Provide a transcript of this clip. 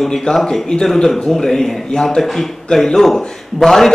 जरूरी काम के इधर उधर घूम रहे हैं। यहां तक कि कई लोग बाहरी।